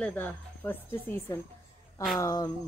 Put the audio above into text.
First season.